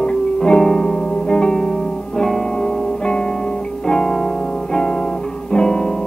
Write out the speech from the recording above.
(no speech)